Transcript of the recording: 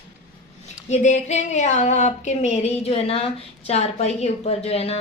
ये देख रहे हैं आपके मेरी जो है ना चारपाई के ऊपर जो है ना।